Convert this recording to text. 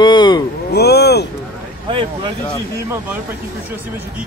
Uou! Aí, por ordem de rima, barulho pra quem curtiu acima de Geek.